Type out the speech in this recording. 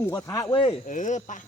หมูกระทะเว้ย เออไปะ